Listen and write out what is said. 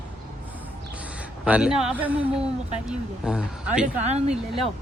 നല്ല പിന്നെ വാപ്പയമ്മ പോകുമ്പോ കരിയൂലേ? അവരെ കാണുന്നില്ലല്ലോ.